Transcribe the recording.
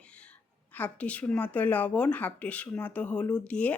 Half teaspoon মতো লবণ, half teaspoon মতো হলুদ দিয়ে।